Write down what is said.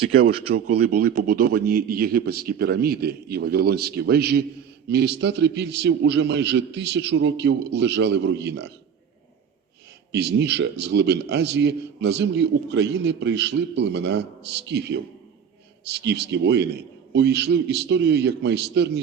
Цікаво, що коли були побудовані єгипетські піраміди і вавилонські вежі, міста трипільців уже майже 1000 років лежали в руїнах. Пізніше з глибин Азії на землі України прийшли племена скіфів. Скіфські воїни увійшли в історію як майстерні.